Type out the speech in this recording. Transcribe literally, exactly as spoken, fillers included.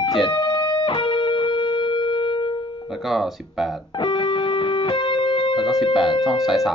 เจ็ด แล้วก็ สิบแปด แล้วก็ สิบแปด ช่องสาย